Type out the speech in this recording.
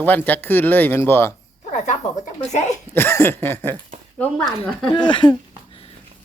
วันจักคืนเลยแม่นบ่ โทรศัพท์ผมก็จักบ่ใช่ โรงพยาบาลวะ